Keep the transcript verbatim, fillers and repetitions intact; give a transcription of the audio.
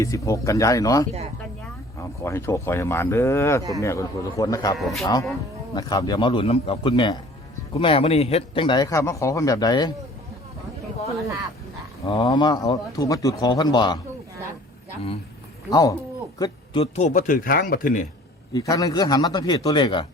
สิบหกกันยายนเนาะ สิบหกกันยา เอาขอให้โชคขอให้หมานเด้อคุณแม่คุณทุกคนนะครับผมเอานะครับเดี๋ยวมาลุ้นน้ำกับคุณแม่ คุณแม่มื้อนี้เฮ็ดจังไดครับมาขอเพิ่นแบบใด ขอลาบค่ะ อ๋อมาเอาธูปมาจุดขอเพิ่นบ่ อืมเอ้าคือจุดธูปบ่ถือทางบัดทีนี่อีกทางหนึงคือหันมาตั้งเพศตัวเลขอ่ะ